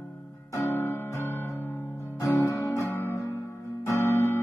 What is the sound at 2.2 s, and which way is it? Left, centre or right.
Music, left.